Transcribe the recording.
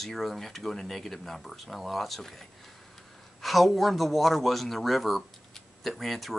0, then we have to go into negative numbers. Well, that's okay. How warm the water was in the river that ran through.